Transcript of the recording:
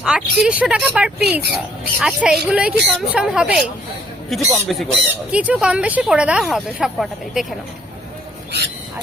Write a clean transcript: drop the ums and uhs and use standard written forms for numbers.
3800 টাকা per piece. আচ্ছা, এগুলোই কি কম সম হবে? কিছু কম বেশি করে দেওয়া হবে। কিছু কম বেশি করে দেওয়া হবে সব কটাতেই, দেখে নাও।